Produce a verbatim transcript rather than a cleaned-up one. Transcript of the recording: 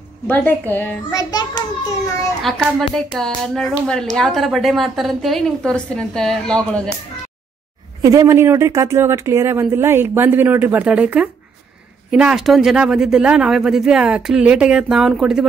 ಬರ್ಡೇಕ ಅಕ್ಕ ಬರ್ಡೇಕ ನಡು ಬರಲಿ, ಯಾವ ಥರ ಬರ್ಡೇ ಮಾಡ್ತಾರಂತೇಳಿ ನಿಮ್ಗೆ ತೋರಿಸ್ತೀನಂತ ಲಾಗ್ ಒಳಗೆ. ಇದೇ ಮನಿ ನೋಡ್ರಿ, ಕತ್ಲು ಹೋಗಟ್ ಕ್ಲಿಯರ್ ಬಂದಿಲ್ಲ. ಈಗ ಬಂದ್ವಿ ನೋಡ್ರಿ ಬರ್ತಡೇಕ. ಇನ್ನ ಅಷ್ಟೊಂದು ಜನ ಬಂದಿದ್ದಿಲ್ಲ, ನಾವೇ ಬಂದಿದ್ವಿ. ಆ್ಯಕ್ಚುಲಿ ಲೇಟ್ ಆಗೈತೆ ನಾವು ಅನ್ಕೊಂಡಿದ್ವಿ.